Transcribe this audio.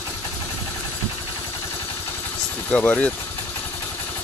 Габарит.